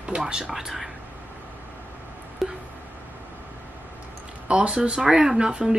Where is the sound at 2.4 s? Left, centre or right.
Centre.